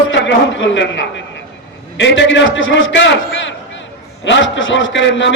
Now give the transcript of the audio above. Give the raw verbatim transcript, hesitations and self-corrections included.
গ্রহণ করলেন না। এইটা কি রাষ্ট্র সংস্কার? রাষ্ট্র সংস্কারের নামে।